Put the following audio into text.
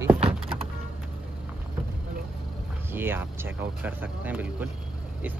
ये आप चेकआउट कर सकते हैं बिल्कुल। इस।